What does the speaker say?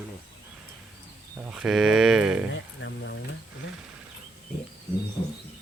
โอเค แนะนำเรานะ